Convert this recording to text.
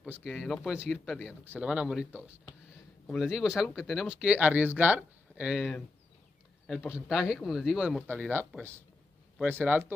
pues que no pueden seguir perdiendo, que se le van a morir todos. Como les digo, es algo que tenemos que arriesgar. El porcentaje, como les digo, de mortalidad, pues puede ser alto.